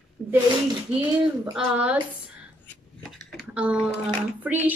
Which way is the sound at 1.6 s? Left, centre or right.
Centre.